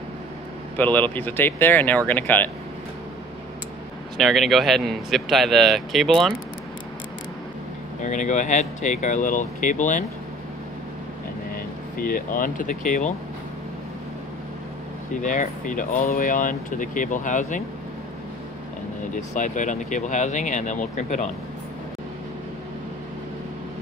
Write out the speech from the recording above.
Put a little piece of tape there, and now we're going to cut it. So now we're going to go ahead and zip tie the cable on. Now we're going to go ahead, take our little cable end, and then feed it onto the cable. See there, feed it all the way on to the cable housing. And then it just slides right on the cable housing, and then we'll crimp it on.